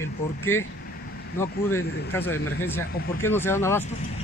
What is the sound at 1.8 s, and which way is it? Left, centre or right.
Speech, left.